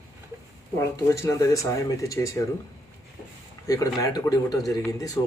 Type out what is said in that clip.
వాళ్ళకి తోచినంత అయితే సహాయం అయితే చేశారు. ఇక్కడ మ్యాటర్ కూడా ఇవ్వటం జరిగింది. సో.